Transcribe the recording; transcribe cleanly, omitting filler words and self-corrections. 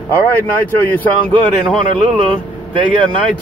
All right, Nitro, you sound good in Honolulu. Take care, Nitro.